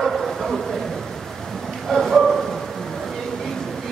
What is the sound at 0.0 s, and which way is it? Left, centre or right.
Bow-wow, centre.